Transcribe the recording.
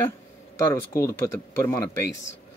Thought it was cool to put him on a base.